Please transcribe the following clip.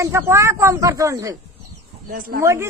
તો કોઈ કામ કરતો નથી. મોદી.